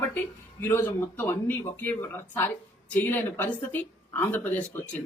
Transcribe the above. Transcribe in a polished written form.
కాబట్టి ఈరోజు మొత్తం అన్ని ఒకేసారి చేయలేని పరిస్థితి ఆంధ్రప్రదేశ్కి వచ్చింది.